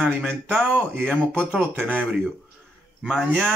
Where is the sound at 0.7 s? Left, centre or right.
Centre.